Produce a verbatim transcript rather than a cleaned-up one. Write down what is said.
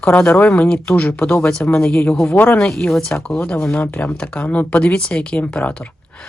Коррадо Рой мені дуже подобається. В мене є його ворони, і оця колода, вона прям така. Ну, подивіться, який імператор.